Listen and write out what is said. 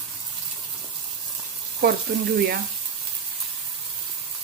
परतून घेऊया.